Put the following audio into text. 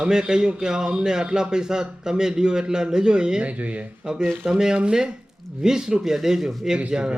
અમે કહ્યું કે અમને આટલા પૈસા તમે દ્યો એટલા ન જોઈએ. નહીં જોઈએ. હવે તમે અમને 20 રૂપિયા દેજો એક જણા.